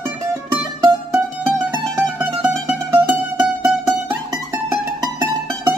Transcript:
(no speech)